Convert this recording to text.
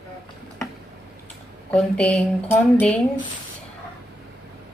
Konting condense.